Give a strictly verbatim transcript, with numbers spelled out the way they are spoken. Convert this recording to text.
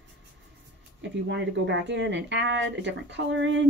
If you wanted to go back in and add a different color in,